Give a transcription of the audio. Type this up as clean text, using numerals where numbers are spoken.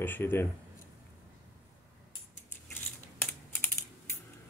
کشیدیم.